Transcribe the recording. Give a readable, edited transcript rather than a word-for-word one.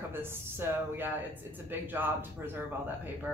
Archivist, so yeah, it's a big job to preserve all that paper.